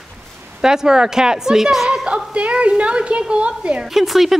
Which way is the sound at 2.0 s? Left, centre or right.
Right.